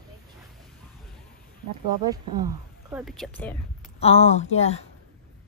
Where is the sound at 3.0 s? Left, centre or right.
Centre.